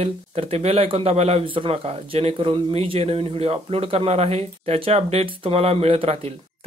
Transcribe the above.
तर ते bell icon दाबायला विसरू नका, जेणेकरून मी जे नवीन व्हिडिओ अपलोड करणार आहे त्याचे अपडेट्स तुम्हाला मिळत राहतील.